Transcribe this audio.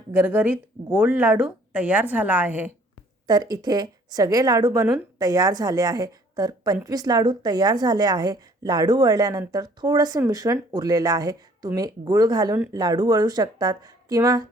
गरगरीत गोल लाडू तयार झाला आहे. तर इथे सगळे लाडू बनून तयार झाले आहे. तर 25 लाडू तयार झाले आहे. लाडू वळल्यानंतर थोडंसं मिश्रण उरलेलं आहे. तुम्ही गूळ घालून लाडू वळू शकतात किंवा.